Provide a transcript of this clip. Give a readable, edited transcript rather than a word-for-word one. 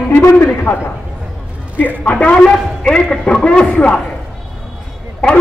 निबंध लिखा था कि अदालत एक ढकोसला है। और।